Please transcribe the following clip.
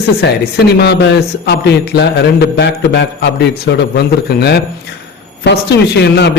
சரி, cinema bus அப்டேட்ல ரெண்டு back to back அப்டேட்ஸோட வந்திருக்குங்க. ஃபர்ஸ்ட் விஷயம் என்ன?